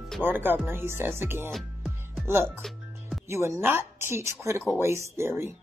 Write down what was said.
Florida governor, he says again, look, you will not teach critical race theory.